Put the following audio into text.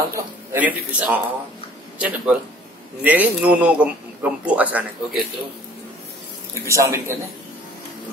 Tuh, ini dipisang. Oh. Cen tebel. Ini nunu gempuk asalnya. Oh, gitu. Dipisang bin kéné.